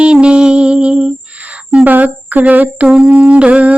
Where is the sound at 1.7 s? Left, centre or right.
Right.